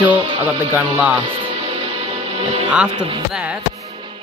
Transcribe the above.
Sure, I got the gun last. And after that,